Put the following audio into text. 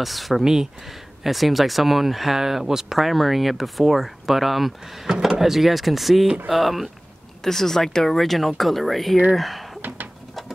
For me, it seems like someone was primering it before, but as you guys can see, this is like the original color right here.